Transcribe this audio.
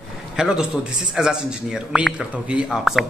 Hello दोस्तों, this is Ejaz engineer. उम्मीद करता हूँ कि आप सब